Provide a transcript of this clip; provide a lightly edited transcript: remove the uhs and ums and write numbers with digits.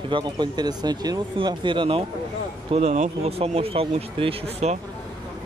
Tiver alguma coisa interessante, eu não vou filmar a feira não, toda não, só vou só mostrar alguns trechos só.